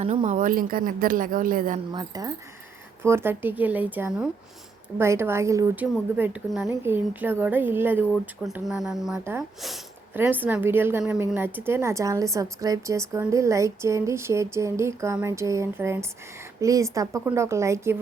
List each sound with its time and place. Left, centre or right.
0.0 s a woman's voice: right
1.9 s a woman's voice: centre